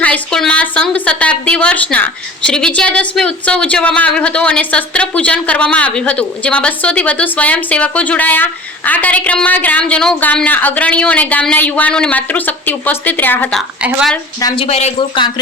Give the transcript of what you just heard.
હાઈસ્કૂલમાં સંઘ શતાબ્દી વર્ષના શ્રી વિજયાદશમી ઉત્સવ ઉજવવામાં આવ્યો હતો અને શસ્ત્ર પૂજન કરવામાં આવ્યું હતું, જેમાં 200થી વધુ સ્વયંસેવકો જોડાયા. આ કાર્યક્રમમાં ગ્રામજનો, ગામના અગ્રણીઓ અને ગામના યુવાનો અને માતૃશક્તિ ઉપસ્થિત રહ્યા હતા. અહેવાલ રામજીભાઈ રેગુર, કાંકરેજ.